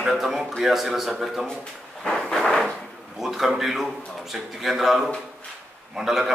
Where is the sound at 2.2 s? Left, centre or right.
Centre.